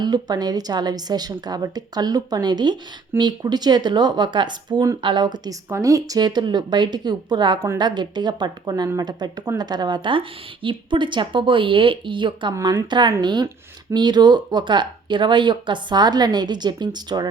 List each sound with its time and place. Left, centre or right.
0.0 s speech: right
5.6 s a woman's voice: right
6.1 s a woman's voice: right